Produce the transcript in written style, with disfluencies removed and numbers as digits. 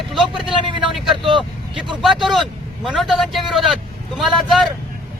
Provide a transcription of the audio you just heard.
लोकप्रतिनिधीला मी विनवणी करतो की कृपा करून मनोजदादांच्या विरोधात तुम्हाला जर